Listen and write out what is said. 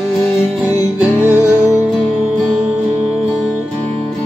Me there.